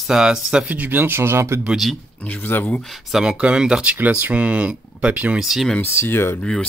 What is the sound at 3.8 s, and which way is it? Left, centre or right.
Speech, right.